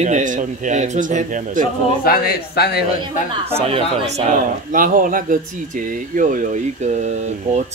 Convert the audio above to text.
春天，春天的时候， 3月份， 3月份， 3月份。然后那个季节又有一个国。